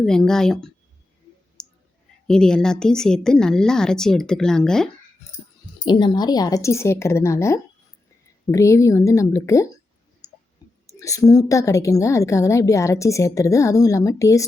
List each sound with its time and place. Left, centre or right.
0.0 s a woman's voice: centre
1.6 s clicking: centre
2.2 s a woman's voice: centre
5.8 s a woman's voice: centre
10.8 s a woman's voice: centre